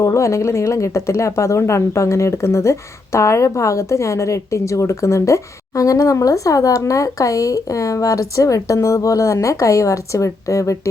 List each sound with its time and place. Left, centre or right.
0.0 s speech: left